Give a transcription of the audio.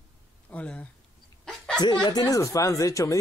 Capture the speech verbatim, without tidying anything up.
Hola. Sí, ya tiene sus fans, de hecho, me